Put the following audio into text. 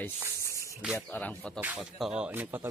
Guys, lihat orang foto-foto. Ini foto.